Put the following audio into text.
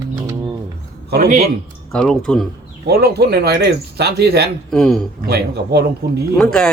โอ้ เขาลงทุน เขาลงทุน โอ้ลงทุนหน่อยๆได้3-4 แสน อืม ห่วยมันก็พอลงทุนดี มันก็